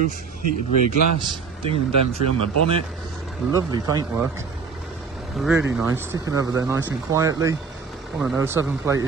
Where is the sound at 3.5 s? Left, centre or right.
Centre.